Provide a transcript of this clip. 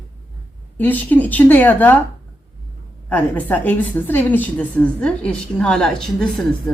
İlişkinin içinde ya da hani mesela evlisinizdir, evin içindesinizdir. İlişkinin hala içindesinizdir.